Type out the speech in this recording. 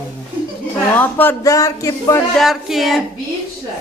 О, подарки, подарки.